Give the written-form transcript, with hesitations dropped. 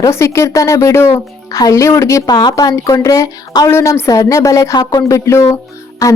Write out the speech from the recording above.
ಸಿಕ್ಕಿರ್ತಾನೆ ಬಿಡು. ಹಳ್ಳಿ ಹುಡ್ಗಿ ಪಾಪ ಅಂದ್ಕೊಂಡ್ರೆ ಅವಳು ನಮ್ ಸರ್ನೆ ಬಲೆಗೆ ಹಾಕೊಂಡ್ಬಿಟ್ಲು.